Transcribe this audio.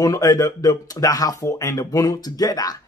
Ahafo and the Bono together.